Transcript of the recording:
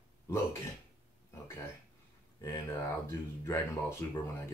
Logan. Okay. And I'll do Dragon Ball Super when I get.